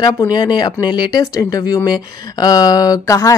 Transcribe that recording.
पुनिया ने अपने latest interview में कहा।